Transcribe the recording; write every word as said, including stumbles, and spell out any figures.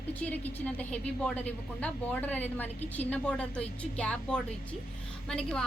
చీరకి ఇచ్చినంత heavy border ఇవ్వకుండా బార్డర్ అనేది మనకి చిన్న బార్డర్తో ఇచ్చి, గ్యాప్ బార్డర్ ఇచ్చి మనకి.